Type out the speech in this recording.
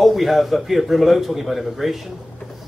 We have Peter Brimelow talking about immigration.